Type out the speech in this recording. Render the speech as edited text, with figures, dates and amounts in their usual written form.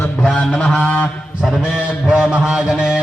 నమః. సర్వేభ్యో మహాజనే.